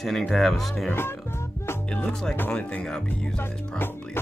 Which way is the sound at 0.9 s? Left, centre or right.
Left.